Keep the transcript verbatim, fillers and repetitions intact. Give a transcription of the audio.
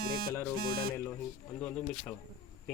Grey colour, golden ಎಲ್ಲೋ, ಹಿಂಗೆ ಒಂದು ಒಂದು ಮಿಕ್ಸ್ ಅವ.